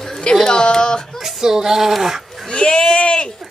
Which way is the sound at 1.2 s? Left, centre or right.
Centre.